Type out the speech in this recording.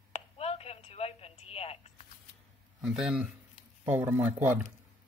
Welcome to OpenTX. And then power my quad.